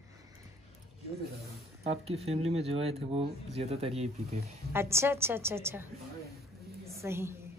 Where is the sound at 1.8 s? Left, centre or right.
Right.